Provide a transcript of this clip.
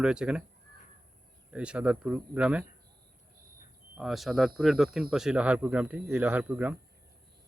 রয়েছে এখানে এই সাদাতপুর গ্রামে। আর সাদাতপুরের দক্ষিণ পাশে লাহারপুর গ্রামটি, এই লাহারপুর গ্রাম।